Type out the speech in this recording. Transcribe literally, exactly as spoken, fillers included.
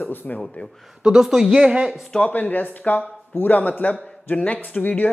उसमें होते हो। तो दोस्तों ये है stop and rest का पूरा मतलब। जो नेक्स्ट वीडियो है।